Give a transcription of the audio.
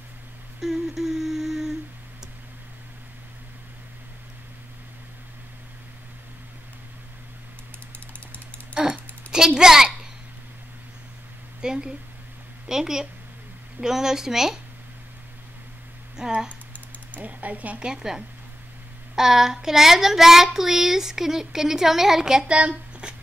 Take that! Thank you. Thank you. Giving those to me? I can't get them. Can I have them back, please? Can you tell me how to get them?